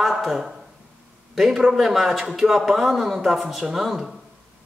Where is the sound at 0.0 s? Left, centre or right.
Centre.